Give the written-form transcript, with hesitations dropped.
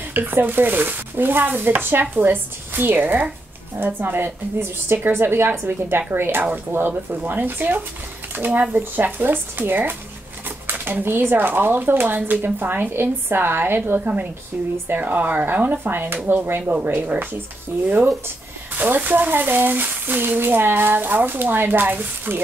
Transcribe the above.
It's so pretty. We have the checklist here. No, that's not it. These are stickers that we got so we can decorate our globe if we wanted to. We have the checklist here. And these are all of the ones we can find inside. Look how many cuties there are. I want to find a little Rainbow Raver. She's cute. But let's go ahead and see. We have our blind bags here.